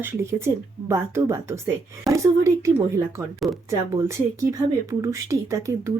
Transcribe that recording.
লিখেছেন বাতো বাতো সে। ভয়েস ওভারে একটি মহিলা কণ্ঠ, যা বলছে কিভাবে পুরুষটি তাকে দূরে।